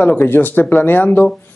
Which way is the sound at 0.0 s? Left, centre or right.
Left.